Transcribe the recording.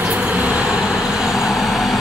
(no speech)